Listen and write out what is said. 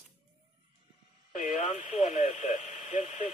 И Антон это, РЦ.